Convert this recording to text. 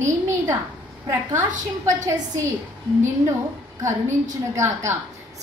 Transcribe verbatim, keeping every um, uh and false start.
నీ మీద ప్రకాశింపచేసి నిన్ను కరుణించునుగాక.